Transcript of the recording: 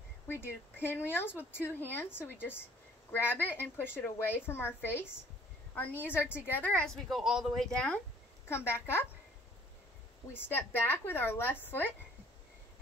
We do pinwheels with two hands, so we just grab it and push it away from our face. Our knees are together as we go all the way down, come back up. We step back with our left foot.